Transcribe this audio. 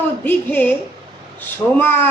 দীঘে সমান।